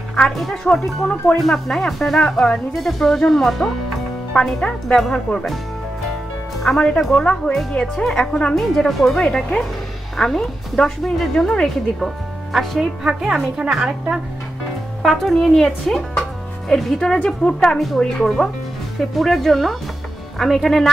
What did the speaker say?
আর এটা সঠিক কোনো পরিমাপ নাই, আপনারা নিজেদের প্রয়োজন মতো পানিটা ব্যবহার করবেন। আমার এটা গোলা হয়ে গিয়েছে। এখন আমি যেটা করব, এটাকে আমি 10 মিনিটের জন্য রেখে দিব। আর সেই ফাঁকে আমি এখানে আরেকটা পাত্র নিয়ে নিয়েছি। এর ভিতরে যে পুরটা আমি তৈরি করব, সেই পুরের জন্য আমি এখানে